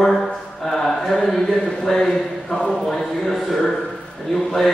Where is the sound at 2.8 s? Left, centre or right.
Centre.